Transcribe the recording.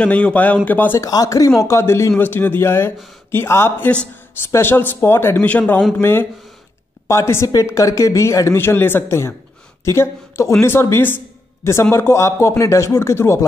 नहीं हो पाया, उनके पास एक आखिरी मौका दिल्ली यूनिवर्सिटी ने दिया है कि आप इस special spot admission round में पार्टिसिपेट करके भी एडमिशन ले सकते हैं। ठीक है, तो 19 और 20 दिसंबर को आपको अपने डैशबोर्ड के थ्रू अप्लाई।